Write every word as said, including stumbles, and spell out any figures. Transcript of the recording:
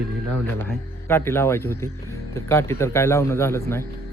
लावलेला आहे. काठी लावायची होती, तर काठी तर काय लावणं झालंच नाही.